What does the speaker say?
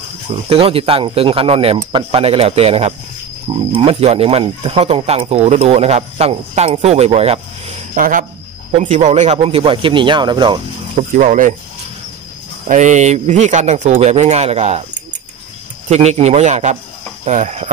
ถึงเฮาสิตั้งตึงขันน็อตแน่นปานใดก็แล้วแต่นะครับ มันสิหย่อนเองมัน เฮาต้องตั้งโซ่ดูๆ นะครับ ตั้งโซ่บ่อยๆ ครับ นะครับ ผมสิเว้าเลยครับ ผมสิบ่ให้คลิปนี้ยาวนะพี่น้อง ผมสิเว้าเลย ไอ้วิธีการตั้งโซ่แบบง่ายๆ แล้วก็เทคนิคนี่บ่ยากครับ